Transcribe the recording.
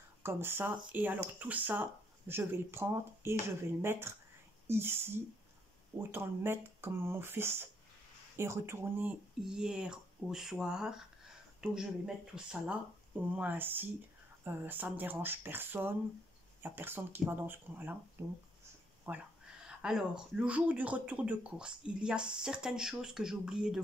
Comme ça. Et alors tout ça, je vais le prendre et je vais le mettre ici. Autant le mettre comme mon fils est retourné hier au soir. Donc je vais mettre tout ça là. Au moins ainsi, ça ne dérange personne. Il n'y a personne qui va dans ce coin-là. Donc voilà. Alors, le jour du retour de course, il y a certaines choses que j'ai oublié de